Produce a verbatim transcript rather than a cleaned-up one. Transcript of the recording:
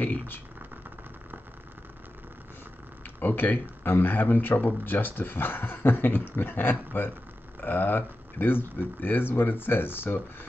Page. Okay, I'm having trouble justifying that, but uh, it is, it is what it says. So.